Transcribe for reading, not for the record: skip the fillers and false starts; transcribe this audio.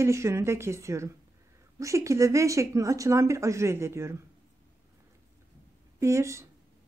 Geliş yönünde kesiyorum. Bu şekilde V şeklinde açılan bir ajur elde ediyorum. 1.